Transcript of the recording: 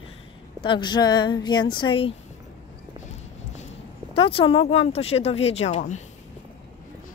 Także więcej. To, co mogłam, to się dowiedziałam.